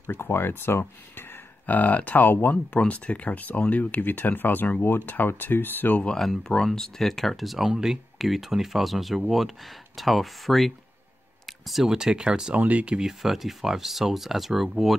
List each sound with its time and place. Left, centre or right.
0.0 s speech: left
6.4 s speech: centre
12.5 s speech: right
13.2 s speech: centre